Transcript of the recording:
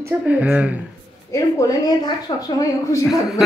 হ্যাঁ। এরকম কোলে নিয়ে থাক, সবসময় ও খুশি থাকবে।